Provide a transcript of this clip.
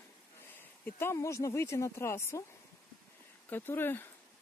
И там можно выйти на трассу, которая